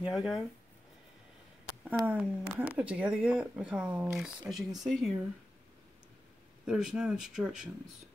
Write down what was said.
Yoego. I haven't put it together yet because, as you can see here, there's no instructions.